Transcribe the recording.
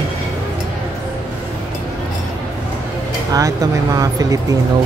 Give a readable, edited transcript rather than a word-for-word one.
Ah, ito may mga Filipino.